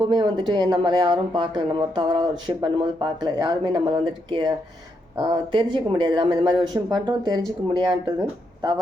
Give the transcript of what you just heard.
எப்போவுமே வந்துட்டு நம்மளை யாரும் பார்க்கல, நம்ம ஒரு தவறாக ஒரு விஷயம் பண்ணும்போது பார்க்கல, யாருமே நம்மளை வந்துட்டு தெரிஞ்சிக்க முடியாது. நம்ம இந்த மாதிரி ஒரு விஷயம் பண்ணுறோம் தெரிஞ்சிக்க முடியான்றது.